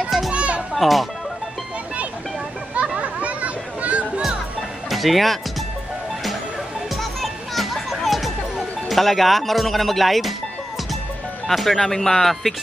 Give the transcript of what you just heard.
Oh. Sige nga. Talaga? Marunong ka na mag-live? After naming ma-fix.